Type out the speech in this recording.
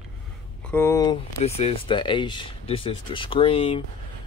Cool. This is the H. This is the Scream.